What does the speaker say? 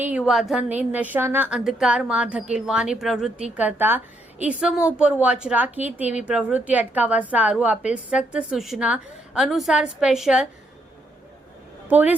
યુવાધનને નશાના અંધકારમાં ધકેલવાની પ્રવૃત્તિ કરતા ઈસમો ઉપર વોચ રાખી તેવી પ્રવૃત્તિ અટકાવવા સારું આપેલ સખ્ત સૂચના અનુસાર સ્પેશિયલ પોલીસ.